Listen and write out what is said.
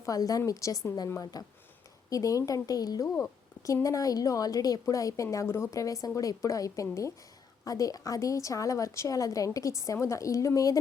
ఫలదానం ఇచ్చేసింది అనమాట. ఇదేంటంటే ఇల్లు కిందన ఇల్లు ఆల్రెడీ ఎప్పుడో అయిపోయింది, ఆ గృహప్రవేశం కూడా ఎప్పుడో అయిపోయింది. అది చాలా వర్క్ చేయాలి, అది రెంట్కి ఇచ్చేసాము. ఇల్లు మీద.